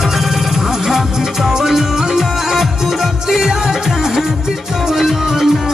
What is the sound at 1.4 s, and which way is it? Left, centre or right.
Music, centre.